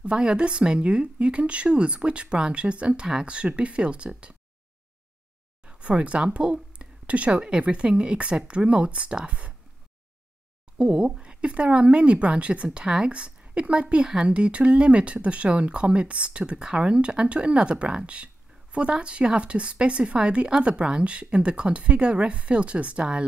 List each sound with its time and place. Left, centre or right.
0.0 s a woman's voice: centre
5.7 s a woman's voice: right
10.8 s a woman's voice: centre